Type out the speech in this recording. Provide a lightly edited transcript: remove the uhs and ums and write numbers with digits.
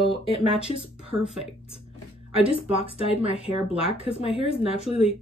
It matches perfect. I just box dyed my hair black because my hair is naturally